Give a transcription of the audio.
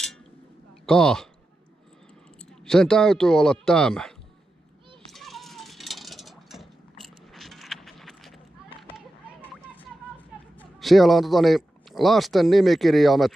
Ka. Sen täytyy olla tämä. Siellä on lasten nimikirjaimet.